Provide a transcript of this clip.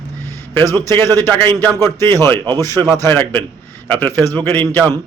Facebook থেকে যদি টাকা ইনকাম করতেই হয়, অবশ্যই মাথায় রাখবেন আপনার ফেসবুকের ইনকাম।